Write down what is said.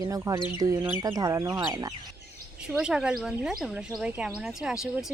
জন্য ঘরের দুই উনুনটা ধরানো হয় না। শুভ সকাল বন্ধুরা, তোমরা সবাই কেমন আছো? আশা করছি।